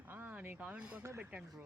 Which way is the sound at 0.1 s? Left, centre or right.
Right.